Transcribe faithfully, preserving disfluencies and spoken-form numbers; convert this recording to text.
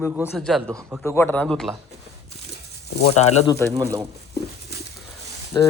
बिकून सज्ज आलतो, फक्त गोटा ना धुतला. गोटा आला धुता येत म्हणलं मग. लय.